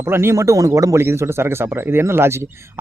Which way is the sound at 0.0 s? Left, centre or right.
Right.